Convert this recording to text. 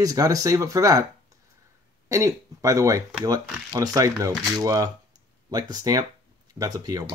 Got to save up for that. By the way, on a side note, you like the stamp? That's a P.O.